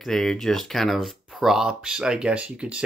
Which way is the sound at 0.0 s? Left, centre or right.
Centre.